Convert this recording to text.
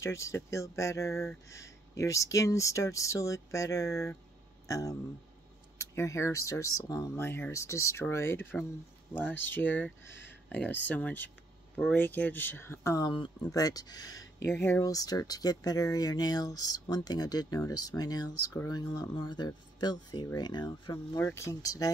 Starts to feel better. Your skin starts to look better. Your hair starts to, well, my hair is destroyed from last year. I got so much breakage, but your hair will start to get better. Your nails. One thing I did notice, my nails growing a lot more. They're filthy right now from working today.